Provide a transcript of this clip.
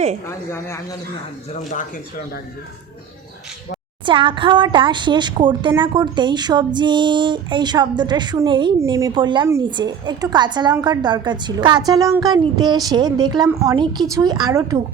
আমি জানি তুমি যেরকম ডাকেন সেরকম ডাকবে। চা খাওয়াটা শেষ করতে না করতেই সবজি এই শব্দটা শুনেই নেমে পড়লাম নিচে। একটু কাঁচা লঙ্কার দরকার ছিল। কাঁচা লঙ্কা নিতে এসে দেখলাম অনেক কিছুই আরও।